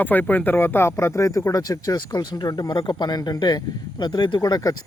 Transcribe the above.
అయిపోయిన తర్వాత ప్రతి రైతు కూడా చెక్ చేసుకోవాల్సినటువంటి మరొక పని ఏంటంటే ప్రతి రైతు కూడా ఖచ్చితంగా.